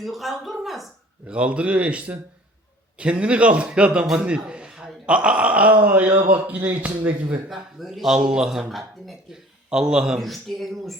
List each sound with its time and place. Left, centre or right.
0.0 s a man's voice: centre
1.3 s a man's voice: centre
7.5 s a man's voice: centre